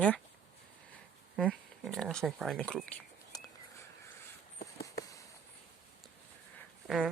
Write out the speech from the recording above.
Nie? No, są fajne krówki.